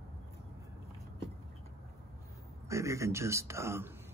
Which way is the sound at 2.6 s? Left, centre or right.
Centre.